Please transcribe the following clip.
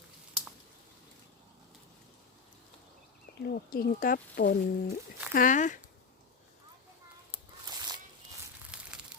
ลวกกินกับป่น ฮะ